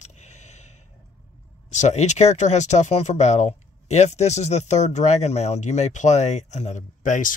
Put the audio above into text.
So each character has tough one for battle. If this is the third Dragonmound, you may play another base